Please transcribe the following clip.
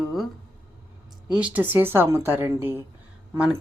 East సీసా అమ్ముతారండి. మనకి.